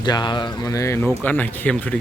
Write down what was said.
যা মানে নৌকা নাকি আমি সঠিক।